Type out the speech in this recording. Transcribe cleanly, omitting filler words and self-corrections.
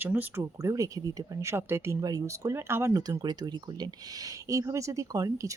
জন্য স্টোর করেও রেখে দিতে পারেন। সপ্তাহে 3 বার ইউজ করলেন, আবার নতুন করে তৈরি করলেন। এইভাবে যদি করেন কিছু।